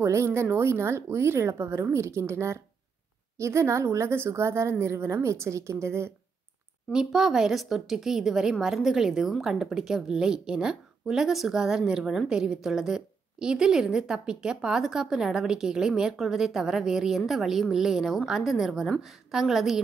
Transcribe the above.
போல இந்த நோயினால் உயிரிழப்பவரும் இருக்கின்றனர். இதனால் உலக சுகாதார நிறுவனம் எச்சரிக்கின்றது. நிபா வைரஸ் தொற்றுக்கு இதுவரை மருந்துகள் எதுவும் கண்டுபிடிக்கவில்லை என உலக சுகாதார நிறுவனம் தெரிவித்துள்ளது. இதிலிருந்து தப்பிக்க பாதுகாப்பு நடவடிக்கைகளை மேற்கொள்வதை தவிர வேறு எந்த வழியும் இல்லை எனவும் அந்த நிறுவனம் தங்களது